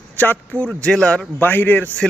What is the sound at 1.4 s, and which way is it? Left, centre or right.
Speech, left.